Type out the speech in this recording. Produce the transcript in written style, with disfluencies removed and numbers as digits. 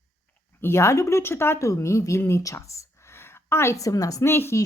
Я люблю читати у мій вільний час. I – це в нас не he,